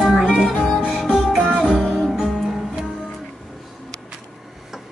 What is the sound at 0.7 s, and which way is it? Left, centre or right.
Music, centre.